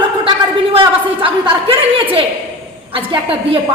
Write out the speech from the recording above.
লক্ষ টাকার বিনিময়ে আবার সেই চাকরি তারা কেড়ে নিয়েছে। আজকে একটা বিএ।